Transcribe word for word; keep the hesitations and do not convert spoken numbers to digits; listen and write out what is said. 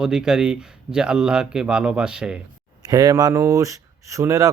অধিকারী যে আল্লাহকে ভালোবাসে। হে মানুষ, শুনে।